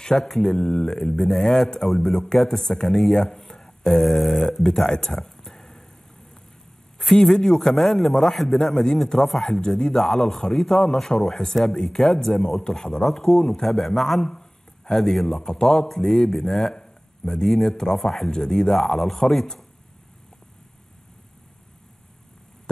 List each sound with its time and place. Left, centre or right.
0.0 s a man's voice: centre
7.0 s a man's voice: centre
10.0 s a man's voice: centre